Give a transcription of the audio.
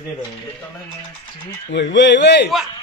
Woi, woi, woi.